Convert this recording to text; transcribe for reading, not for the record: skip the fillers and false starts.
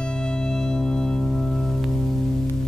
(no speech)